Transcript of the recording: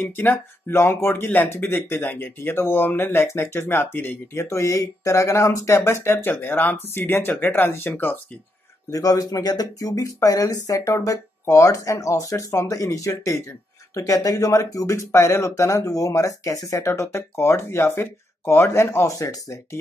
इनकी ना long cord की लेंथ भी देखते जाएंगे, ठीक है। तो वो हमने नेक्स्ट लेक्चर्स में आती रहेगी, ठीक है। तो ये एक तरह का ना हम step by step चल रहे हैं, आराम से सीढ़ियां चल रही है ट्रांजिशन कर्व्स की। तो देखो अब इसमें क्या था, cubic spiral is set out by chords and offsets from the initial tangent. तो कहता है कि जो हमारा क्यूबिक स्पाइरल होता है ना, जो वो हमारा कैसे सेट आउट होता है, कॉर्ड्स या फिर chords and offsets से, ठीक।